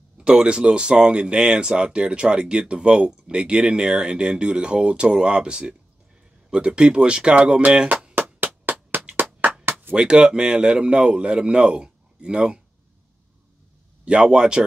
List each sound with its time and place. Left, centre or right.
0.2 s speech: right
8.1 s music: right
9.9 s speech: centre
14.0 s speech: centre